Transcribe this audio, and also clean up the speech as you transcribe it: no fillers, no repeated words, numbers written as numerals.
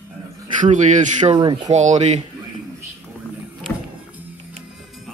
Truly is showroom quality.